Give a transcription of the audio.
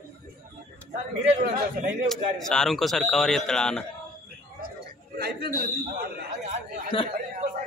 Sir ఇంకోసారి cover చేస్తాడా అన్న?